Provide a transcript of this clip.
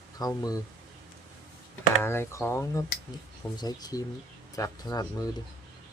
เข้ามือ หาอะไรคล้องครับ ผมใช้ครีมจับถนัดมือดู